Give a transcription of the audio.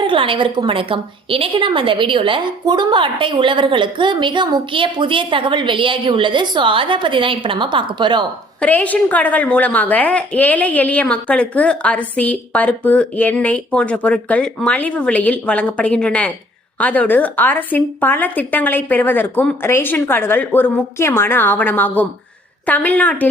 அனைவருக்கும் வணக்கம். இன்னைக்கு நம்ம இந்த வீடியோல குடும்ப அட்டை உள்ளவர்களுக்கு மிக முக்கிய புதிய தகவல் வெளியாகி உள்ளது. ஸோ அதை பத்தி தான் இப்போ நம்ம பார்க்க போறோம். ரேஷன் கார்டுகள் மூலமாக ஏழை எளிய மக்களுக்கு அரிசி, பருப்பு, எண்ணெய் போன்ற பொருட்கள் மலிவு விலையில் வழங்கப்படுகின்றன. அதோடு அரசின் பல திட்டங்களை பெறுவதற்கும் ரேஷன் கார்டுகள் ஒரு முக்கியமான ஆவணமாகும். தமிழ்நாட்டில்.